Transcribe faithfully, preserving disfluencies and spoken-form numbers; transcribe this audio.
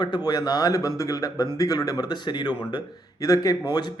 പോയ നാല് ബന്ധുക്കളുടെ ബന്ദികളുടെ മൃതശരീരവുമുണ്ട്. ഇതൊക്കെ മോചിപ്പി.